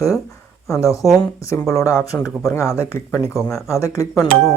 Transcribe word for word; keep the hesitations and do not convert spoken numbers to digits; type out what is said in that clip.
அந்த home சிம்பிளோட option இருக்குது பாருங்கள், அதை கிளிக் பண்ணிக்கோங்க. அதை கிளிக் பண்ணதும்.